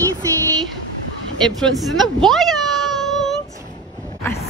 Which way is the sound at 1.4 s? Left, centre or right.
Centre.